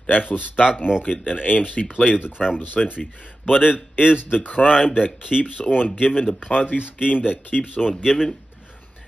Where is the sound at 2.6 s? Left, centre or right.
Left.